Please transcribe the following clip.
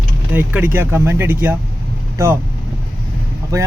Like അടിക്കുക, comment അടിക്കുക കേട്ടോ. അപ്പോൾ ഞാൻ.